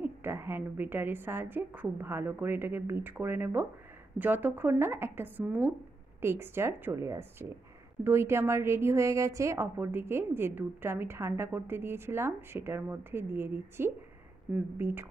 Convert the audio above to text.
একটা হ্যান্ড বিটারের সাহায্যে খুব ভালো করে এটাকে বিট করে নেব, যতক্ষণ না একটা স্মুথ টেক্সচার চলে আসছে। দইটা আমার রেডি হয়ে গেছে। অপরদিকে যে দুধটা আমি ঠান্ডা করতে দিয়েছিলাম সেটার মধ্যে দিয়ে দিচ্ছি বিট।